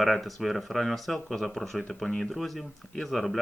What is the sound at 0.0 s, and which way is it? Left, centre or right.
Speech, centre.